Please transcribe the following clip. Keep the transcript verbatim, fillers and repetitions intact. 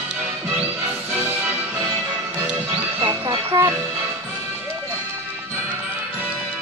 Crap, crap, crap.